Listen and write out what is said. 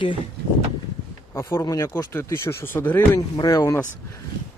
Оформлення коштує 1600 гривень. МРЕО у нас.